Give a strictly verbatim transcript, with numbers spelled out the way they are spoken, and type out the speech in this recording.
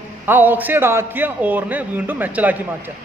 ആ ഓക്സൈഡ് ആക്കിയ ഓറിനെ വീണ്ടും മെറ്റലാക്കി മാറ്റുക.